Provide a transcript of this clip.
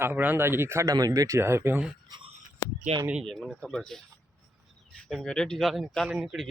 આપણે અંદાજે ખાડામાં જ બેઠી આવે હું ક્યાંય નહીં જાય, મને ખબર છે. કેમ કે રેડી કાલે કાલે નીકળી ગઈ.